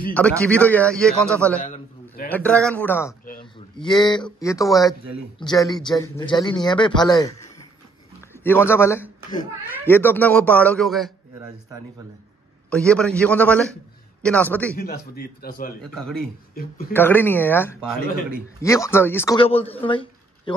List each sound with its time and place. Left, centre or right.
0.1 s a man's voice: centre
12.6 s a man's voice: centre
14.8 s speech: left
15.8 s a man's voice: centre
18.0 s speech: left
18.6 s a man's voice: centre